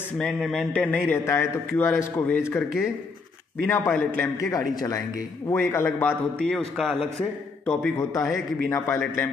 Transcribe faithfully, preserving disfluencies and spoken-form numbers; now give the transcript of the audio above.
Maintain नहीं रहता है तो Q R S को वेज करके बिना पायलट लैम्प के गाड़ी चलाएंगे। वो एक अलग बात होती है, उसका अलग से टॉपिक होता है कि बिना पायलट लैम्प।